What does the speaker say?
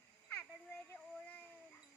ถ่ายเป็นวิดีโอเลย